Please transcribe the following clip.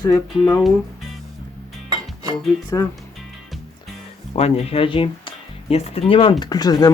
Sobie pomału głowicę. Ładnie siedzi. Niestety nie mam klucza.